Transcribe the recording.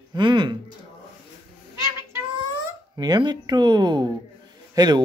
Mia Mittu. Hello.